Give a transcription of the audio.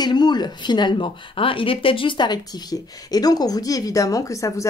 Le moule finalement, hein, il est peut-être juste à rectifier. Et donc on vous dit évidemment que ça vous